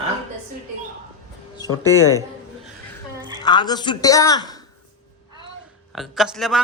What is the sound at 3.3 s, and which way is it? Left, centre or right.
A woman's voice, centre.